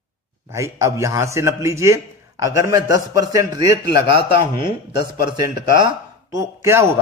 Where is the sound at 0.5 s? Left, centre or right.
Centre.